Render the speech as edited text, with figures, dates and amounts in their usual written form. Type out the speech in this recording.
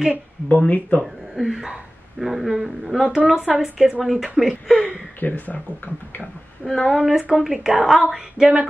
¿Qué? Bonito. No, no, no, no, no, tú no sabes qué es bonito. Quieres algo complicado. No, no es complicado. Oh, ya me